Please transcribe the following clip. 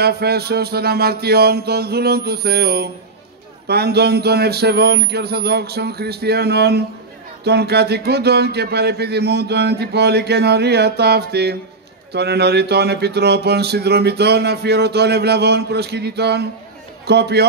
Αφέσεως των αμαρτιών των δούλων του Θεού, πάντων των ευσεβών και ορθοδόξων χριστιανών, των κατοικούντων και παρεπιδημούντων εν την πόλη και ενορία ταύτη, των ενοριτών επιτρόπων, συνδρομητών, αφιερωτών, ευλαβών, προσκυνητών, κοπιών.